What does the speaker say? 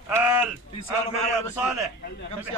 1000 1000 يا أبو صالح.